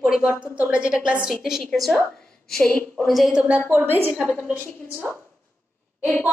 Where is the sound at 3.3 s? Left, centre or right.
Centre.